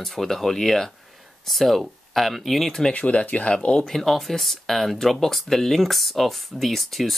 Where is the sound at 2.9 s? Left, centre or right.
Left.